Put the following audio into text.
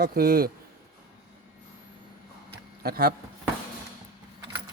ก็คือ นะครับ